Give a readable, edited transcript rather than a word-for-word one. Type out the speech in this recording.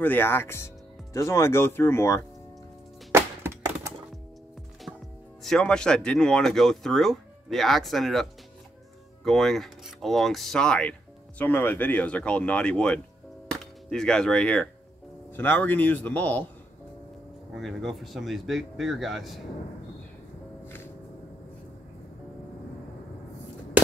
Where the axe doesn't want to go through more. See how much that didn't want to go through? The axe ended up going alongside. Some of my videos are called Knotty Wood. These guys right here. So now we're going to use the maul. We're going to go for some of these bigger guys.